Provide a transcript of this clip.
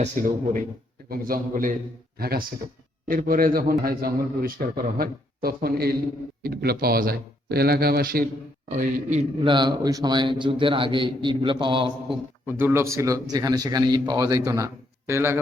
ছিল উপরে এবং জঙ্গলে ঢাকা ছিল। এরপরে যখন হয় জঙ্গল পরিষ্কার করা হয় তখন এই ইটগুলো পাওয়া যায়। তো এলাকাবাসীর ওই ইটগুলা ওই সময় যুদ্ধের আগে ইটগুলো পাওয়া খুব দুর্লভ ছিল, যেখানে সেখানে ইট পাওয়া যাইত না। তো এলাকা।